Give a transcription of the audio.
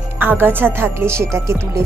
আগাছা থাকলে সেটাকে তুলে।